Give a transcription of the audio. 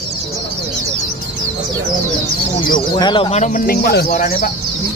Halo, manuk mening lho. Suaranya, Pak.